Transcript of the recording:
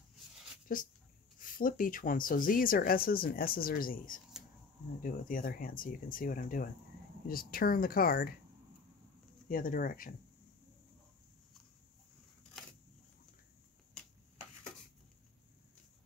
Just flip each one. So Z's are S's and S's are Z's. I'm going to do it with the other hand so you can see what I'm doing. You just turn the card the other direction.